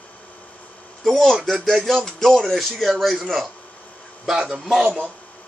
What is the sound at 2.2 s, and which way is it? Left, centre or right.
Speech, centre.